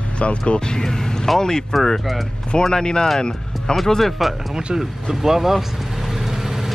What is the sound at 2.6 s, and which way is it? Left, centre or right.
Speech, left.